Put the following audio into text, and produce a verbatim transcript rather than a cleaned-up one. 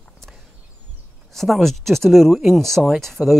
So that was just a little insight for those.